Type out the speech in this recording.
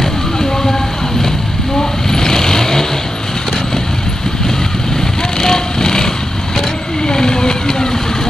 洋楽の。